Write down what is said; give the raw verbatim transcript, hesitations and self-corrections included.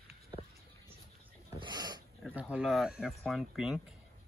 এটা হলো F one pink.